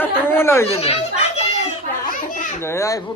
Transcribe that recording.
તું લાવી છે.